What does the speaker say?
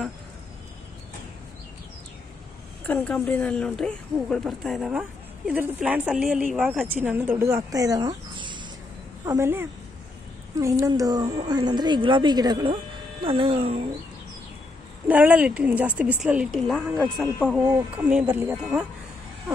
ಕನಕಾಂಬ್ರಿನಲ್ಲಿ ನೋಡ್ರಿ ಹೂಗಳು ಬರ್ತಾ ಇದಾವೆ. ಇದ್ರದ್ದು ಪ್ಲ್ಯಾಂಟ್ಸ್ ಅಲ್ಲಿ ಅಲ್ಲಿ ಇವಾಗ ಹಚ್ಚಿ ನಾನು ದೊಡ್ಡದು ಆಗ್ತಾ ಇದಾವೆ. ಆಮೇಲೆ ಇನ್ನೊಂದು ಏನಂದರೆ ಈ ಗುಲಾಬಿ ಗಿಡಗಳು ನಾನು ನೆರಳಲ್ಲಿ ಇಟ್ಟಿನಿ, ಜಾಸ್ತಿ ಬಿಸಿಲಲ್ಲಿ ಇಟ್ಟಿಲ್ಲ, ಹಾಗಾಗಿ ಸ್ವಲ್ಪ ಹೂವು ಕಮ್ಮಿ ಬರ್ಲಿಕತ್ತವ.